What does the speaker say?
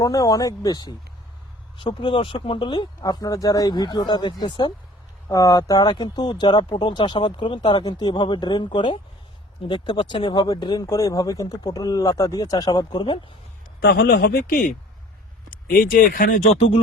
ফলনে অনেক বেশি। সুপ্রিয় দর্শক মণ্ডলী, আপনারা যারা এই ভিডিওটা দেখতেছেন তারা কিন্তু যারা পটল চাষাবাদ করবেন তারা কিন্তু এভাবে ড্রেন করে দেখতে পাচ্ছেন, এভাবে ড্রেন করে এভাবে কিন্তু পটল লতা দিয়ে চাষাবাদ করবেন। তাহলে হবে কি, এই যে এখানে যতগুলো